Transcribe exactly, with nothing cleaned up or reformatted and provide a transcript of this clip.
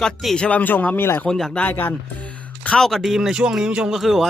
ก็จิใช่ไหมคุณผู้ชมครับมีหลายคนอยากได้กัน เข้ากับดีมในช่วงนี้คุณผู้ชมก็คือว่า